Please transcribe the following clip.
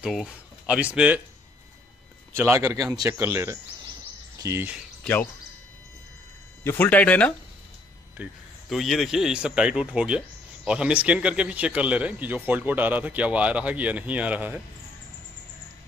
तो अब इसमें चला करके हम चेक कर ले रहे हैं कि क्या हो, ये फुल टाइट है ना, ठीक। तो ये देखिए ये सब टाइट आउट हो गया और हम स्कैन करके भी चेक कर ले रहे हैं कि जो फॉल्ट कोड आ रहा था क्या वो आ रहा है या नहीं आ रहा है।